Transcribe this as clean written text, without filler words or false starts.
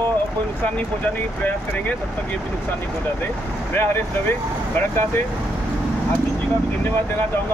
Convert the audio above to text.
कोई नुकसान नहीं पहुंचाने की प्रयास करेंगे तब तक ये भी नुकसान नहीं पहुंचाते। मैं हरीश दवे खड़गदा से आशीष जी का भी धन्यवाद देना चाहूँगा।